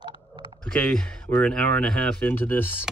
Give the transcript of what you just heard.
Okay, we're an hour and a half into this.